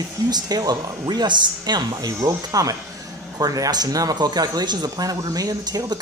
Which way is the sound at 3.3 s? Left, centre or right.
Right.